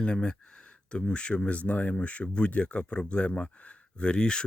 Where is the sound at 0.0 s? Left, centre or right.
Centre.